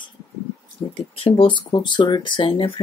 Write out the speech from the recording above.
ये देखिए बहुत खूबसूरत डिजाइन है।